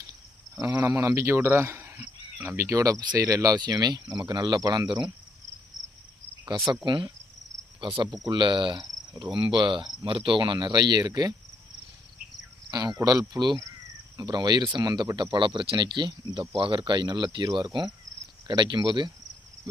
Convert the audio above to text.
நம்ம நம்பிக்கையோட செய்கிற எல்லா விஷயமுமே நமக்கு நல்ல பலன் தரும். கசக்கும், கசப்புக்குள்ளே ரொம்ப மருத்துவ குணம் நிறைய இருக்குது. குடல் புழு அப்புறம் வயிறு சம்மந்தப்பட்ட பல பிரச்சனைக்கு இந்த பாகற்காய் நல்ல தீர்வாக இருக்கும். கிடைக்கும்போது.